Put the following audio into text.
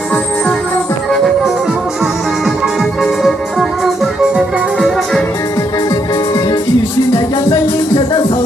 İşine gelmeyince de.